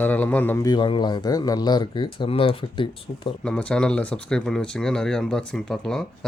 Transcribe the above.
தாராளமாக நம்பி வாங்கலாம். இதை நல்லா இருக்குது, செம்ம எஃபெக்டிவ், சூப்பர். நம்ம சேனலில் சப்ஸ்கிரைப் பண்ணி வச்சுங்க, நிறைய அன்பாக்சிங் பார்க்கலாம்.